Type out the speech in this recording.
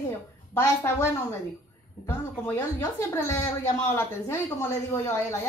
Dije yo, vaya, está bueno, me dijo. Entonces, como yo siempre le he llamado la atención y como le digo yo a él allá.